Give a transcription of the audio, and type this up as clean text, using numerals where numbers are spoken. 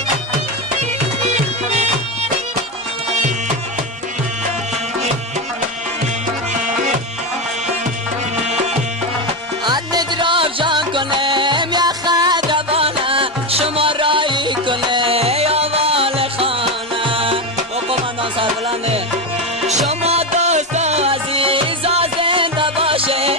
ندراب جان کنیم یا خدبانه، شما رایی کنه یا وال خانه. و قماندان سربلنده، شما دوست و عزیزا زنده باشه.